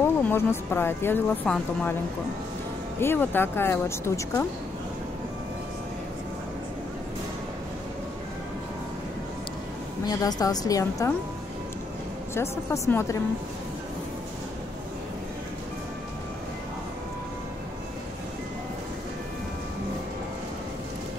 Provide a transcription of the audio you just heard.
Можно спрайт. Я взяла фанту маленькую. И вот такая вот штучка. Мне досталась лента. Сейчас посмотрим.